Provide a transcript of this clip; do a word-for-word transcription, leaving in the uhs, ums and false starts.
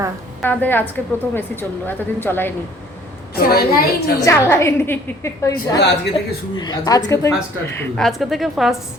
আমাদের আজকে প্রথম এসি চললো, এতদিন চলায়নি। চালাইনি। চালাইনি। ওই আজকে থেকে শুরু, আজকে থেকে ফার্স্ট স্টার্ট করলাম। আজকে থেকে ফার্স্ট।